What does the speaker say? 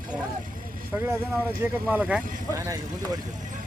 सगळ्या जनावरांचे एकच मालक आहे? नाही, गुंडेवाडीचं.